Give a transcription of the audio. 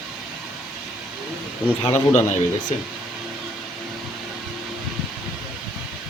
কোনো ফাটা ফুটা নাই ভাই, দেখছেন?